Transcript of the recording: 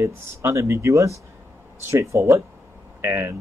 It's unambiguous, straightforward, and